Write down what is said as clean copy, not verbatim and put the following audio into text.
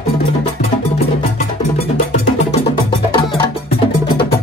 (no speech)